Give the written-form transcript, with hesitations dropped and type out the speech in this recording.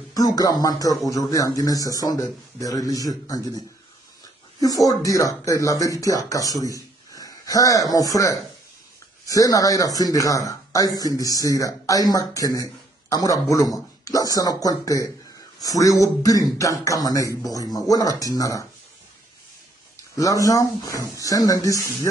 Plus grands menteurs aujourd'hui en Guinée, ce sont des religieux en Guinée. Il faut dire la vérité à Kassory. Hey, mon frère, c'est nagaira findi gara, ay findi seira, ay makene, amura boloma. Lansana Conté, fure wo birin danka mana ibohima, wala tinara. L'argent, c'est un indice qui vient.